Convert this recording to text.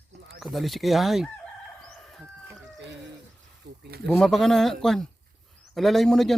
Kadali si kaya hay. Bumaba ka na, kwan. Alalay mo na dyan.